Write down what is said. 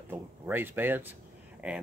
The raised beds, and